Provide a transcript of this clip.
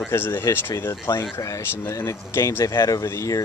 Because of the history, the plane crash, and the games they've had over the years.